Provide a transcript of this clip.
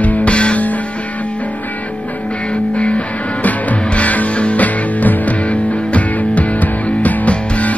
(no speech)